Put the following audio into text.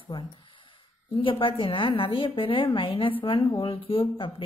1. இங்கே பார்த்தீங்கன்னா நிறைய பேர் -1 ஹோல் கியூப் அப்படி.